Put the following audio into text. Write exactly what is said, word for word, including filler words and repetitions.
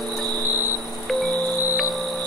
(no speech)